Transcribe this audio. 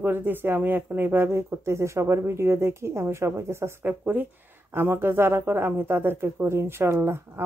করে দিয়েছি। আমি এখন এইভাবেই করতেছি, সবার ভিডিও দেখি, আমি সবাইকে সাবস্ক্রাইব করি, আমাকে যারা করে আমি তাদেরকে করি ইনশাল্লাহ।